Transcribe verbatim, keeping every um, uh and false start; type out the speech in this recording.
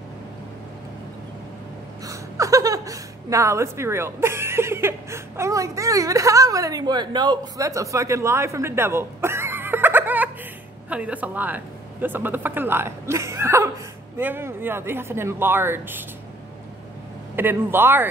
Nah, let's be real. I'm like, they don't even have one anymore. Nope, that's a fucking lie from the devil. Honey, that's a lie. That's a motherfucking lie. They have, yeah, they have an enlarged, an enlarged.